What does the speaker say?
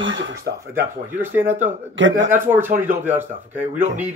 Reaching for stuff at that point. You understand that though? That's why we're telling you don't do that stuff. Okay, we don't need.